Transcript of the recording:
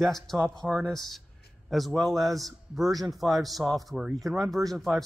Desktop harness, as well as version 5 software. You can run version 5